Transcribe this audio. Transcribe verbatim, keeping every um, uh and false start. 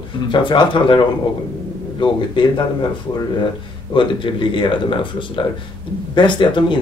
Mm. Framförallt handlar det om, om lågutbildade människor, eh, underprivilegierade människor och sådär. Bäst är att de inte